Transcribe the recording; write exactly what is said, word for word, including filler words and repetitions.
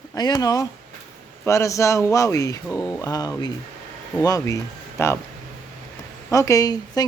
Ayun oh. Para sa Huawei. Huawei. Huawei Tab. Okay, thank